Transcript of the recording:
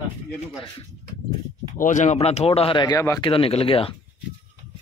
वो जंग अपना थोड़ा रह गया, बाकी तो निकल गया।